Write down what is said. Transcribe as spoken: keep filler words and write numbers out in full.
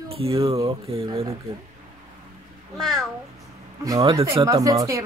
Q. Okay, very good. Mouse. No, that's not a mouse.